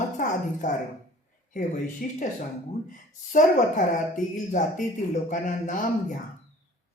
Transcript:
अधिकार हे वैशिष्ट्य सांगून सर्व थरातील जातीतील लोकांना नाम घ्या.